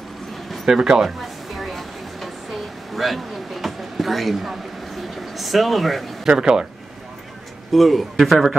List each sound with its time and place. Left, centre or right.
0.5 s a sound: centre
6.2 s speech: centre
7.7 s a man's voice: centre